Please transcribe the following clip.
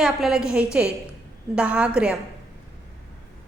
आपल्याला घ्यायचे 10 ग्रॅम.